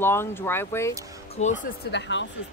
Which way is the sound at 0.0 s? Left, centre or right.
Centre.